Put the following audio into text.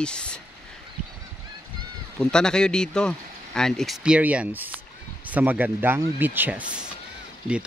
Punta na kayo dito and experience sa magandang beaches dito.